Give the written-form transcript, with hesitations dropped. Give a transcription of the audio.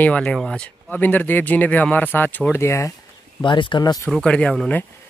वाले हूँ आज। अब इंद्रदेव जी ने भी हमारा साथ छोड़ दिया है, बारिश करना शुरू कर दिया उन्होंने।